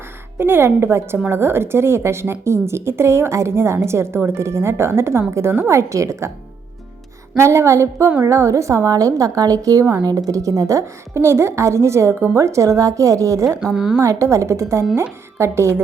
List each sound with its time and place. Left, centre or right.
0.3 s a woman's voice: right
7.3 s a woman's voice: right
13.7 s a woman's voice: centre
14.0 s a woman's voice: right